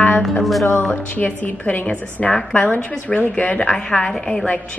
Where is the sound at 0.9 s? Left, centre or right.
Left.